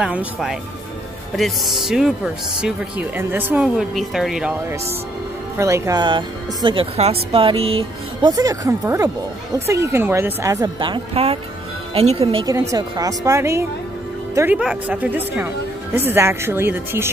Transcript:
Loungefly. But it's super, super cute. And this one would be $30 for like a, it's like a crossbody. Well, it's like a convertible. Looks like you can wear this as a backpack and you can make it into a crossbody. 30 bucks after discount. This is actually the t-shirt.